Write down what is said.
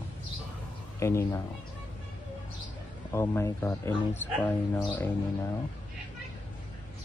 Any now. Oh my god, any spy now, any now.